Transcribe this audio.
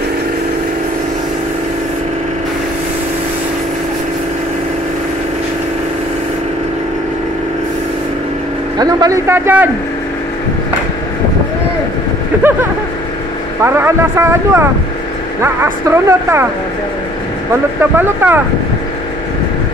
Anong balita dyan? Para ka nasa ano ah, na astronaut ah. Balot na balot ah.